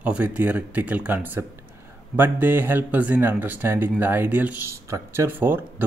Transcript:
of a theoretical concept, but they help us in understanding the ideal structure for the